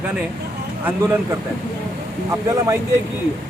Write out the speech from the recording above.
आंदोलन करतायत. आपल्याला माहिती आहे की